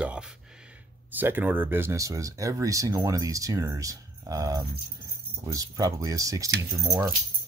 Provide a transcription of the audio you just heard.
Off. Second order of business was every single one of these tuners was probably a 16th or more.